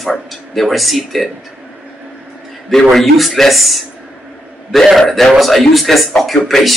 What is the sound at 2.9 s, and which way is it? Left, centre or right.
Speech, centre.